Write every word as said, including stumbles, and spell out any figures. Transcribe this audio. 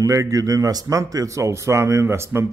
A good investment, it's also an investment.